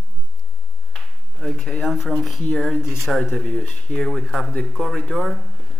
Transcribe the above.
Okay, and from here, these are the views. Here we have the corridor.